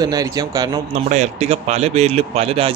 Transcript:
തന്നെ ആയിരിക്കാം. കാരണം നമ്മുടെ എർട്ടിഗ പല പേരിൽ പല.